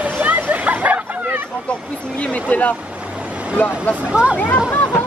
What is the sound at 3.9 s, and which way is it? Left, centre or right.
Speech, right.